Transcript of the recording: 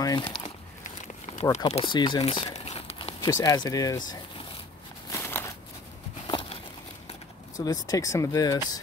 For a couple seasons, just as it is. So let's take some of this.